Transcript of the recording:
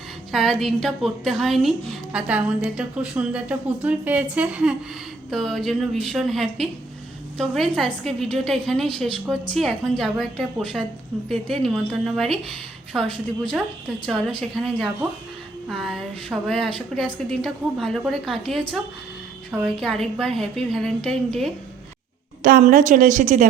সারা দিনটা পড়তে হয়নি, আর তার মধ্যে একটা খুব সুন্দর একটা পুতুল পেয়েছে, তো ওই জন্য ভীষণ হ্যাপি। তো ফ্রেন্ডস, আজকে ভিডিওটা এখানেই শেষ করছি। এখন যাব একটা প্রসাদ পেতে নিমন্ত্রণ বাড়ি, সরস্বতী পুজোর। তো চলো সেখানে যাব। আর সবাই আশা করি আজকে দিনটা খুব ভালো করে কাটিয়েছো। সবাইকে আরেকবার happy Valentine day. তো আমরা চলে এসেছি।